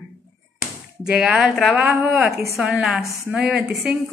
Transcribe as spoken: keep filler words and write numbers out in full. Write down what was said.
Llegada al trabajo, aquí son las nueve y veinticinco.